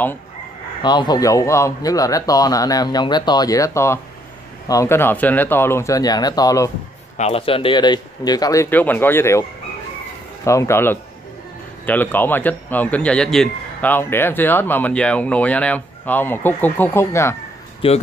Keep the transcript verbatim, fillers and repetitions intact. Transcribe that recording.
Không phục vụ không, nhất là Redto nè anh em, nhông Redto, dĩa Redto không, kết hợp sơn Redto luôn, sơn vàng Redto luôn, hoặc là sơn đê đê như các clip trước mình có giới thiệu. Không, trợ lực, trợ lực cổ ma chích không, kính da dép zin không, để em xê ét mà mình về một nùi nha anh em, không, một khúc khúc khúc khúc nha, chưa.